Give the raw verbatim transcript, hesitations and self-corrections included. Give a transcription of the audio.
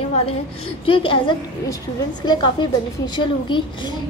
वाले हैं, जो एक as a students के लिए काफ़ी बेनिफिशियल होगी।